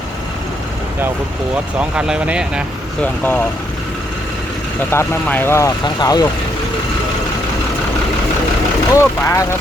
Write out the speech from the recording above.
เจ้าคุณปู่ครับสองคันเลยวันนี้นะ เครื่องก็ สตาร์ทใหม่ๆก็คันขาวอยู่ โอ้ป๋า